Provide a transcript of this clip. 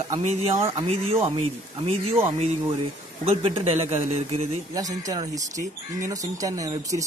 அமைதியோ அமைதி, அமைதியோ அமைதிங்க ஒரு புகழ்பெற்ற டைலாக் அதில் இருக்கிறது. இதான் சின்சானோட ஹிஸ்ட்ரி. நீங்கள் இன்னும் Shinchan web series.